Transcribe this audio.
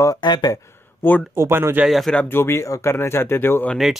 App है वो open हो जाए, या फिर आप जो भी करना चाहते थे नेट।